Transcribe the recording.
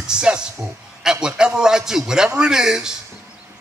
Successful at whatever I do, whatever it is.